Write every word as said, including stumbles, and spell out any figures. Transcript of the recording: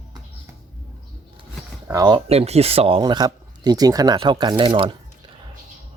เอาเล่มที่สองนะครับ จริงๆ ขนาดเท่ากันแน่นอน